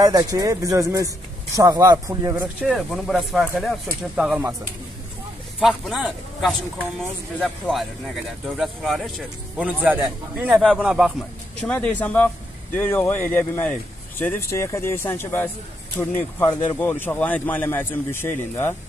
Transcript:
Də ki, biz özümüz uşaqlar pul yığırıq ki, bunu biraz fərq eləyək, sökülüb dağılmasın. Fakt buna qaşınkomumuz bizə pul ayırır nə qədər, dövlət pul ayırır ki, bunu düzəldək. Bir nəfər buna baxmır. Kimə deyirsən bax, deyir yox, eləyə bilmərik. Gedib ki, yeka deyirsən ki, bəs turnik, paralel qol, uşaqların idman eləmək üçün bir şey eləyin də.